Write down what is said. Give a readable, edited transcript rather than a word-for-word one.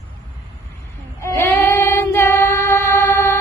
And I.